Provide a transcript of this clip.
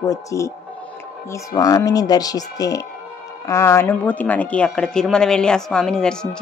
వచ్చి ఈ స్వామిని దర్శిస్తే ఆ అనుభూతి మనకి అక్కడ తిరుమల వెళ్ళి ఆ స్వామిని దర్శించిన.